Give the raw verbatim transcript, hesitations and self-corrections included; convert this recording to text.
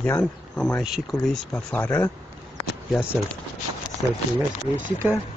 Ian, am mai ieșit cu Luis pe afară. Ia să-l să-l filmez, Luisică.